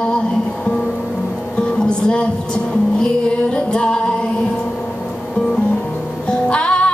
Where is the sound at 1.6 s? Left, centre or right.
Centre.